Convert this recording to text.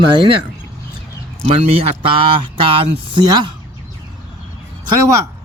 ไหนเนี่ย มันมีอัตราการเสีย เขาเรียกว่า